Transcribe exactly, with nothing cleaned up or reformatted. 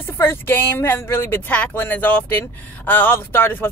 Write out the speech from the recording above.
It's the first game, haven't really been tackling as often. Uh, all the starters